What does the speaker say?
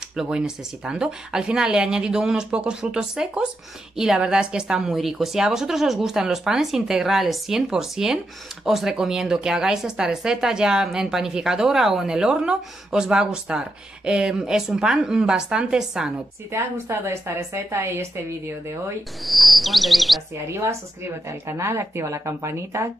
Lo voy necesitando. Al final le he añadido unos pocos frutos secos y la verdad es que está muy rico. Si a vosotros os gustan los panes integrales 100%, os recomiendo que hagáis esta receta ya en panificadora o en el horno, os va a gustar. Es un pan bastante sano. Si te ha gustado esta receta y este vídeo de hoy, pon dedito hacia arriba, suscríbete al canal, activa la campanita.